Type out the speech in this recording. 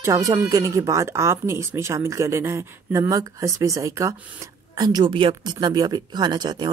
चावल शामिल करने के बाद आपने इसमें शामिल कर लेना है नमक हस्बे ज़ायका, जो भी आप जितना भी आप खाना चाहते हैं।